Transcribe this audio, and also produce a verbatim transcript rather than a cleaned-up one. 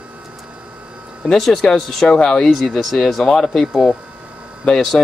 And this just goes to show how easy this is. A lot of people, they assume